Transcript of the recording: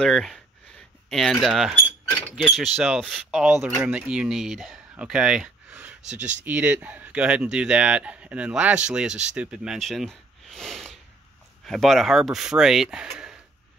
And get yourself all the room that you need, okay? So just eat it. Go ahead and do that. And then lastly, as a stupid mention, I bought a Harbor Freight.